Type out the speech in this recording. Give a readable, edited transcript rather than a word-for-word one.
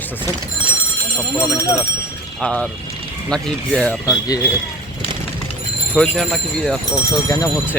আসতেছে, সব পোলাপাইন চলে আসতেছে। আর নাকি আপনার গিয়ে শহীদ মিনার নাকি অবশ্য গ্যাঞ্জাম হচ্ছে।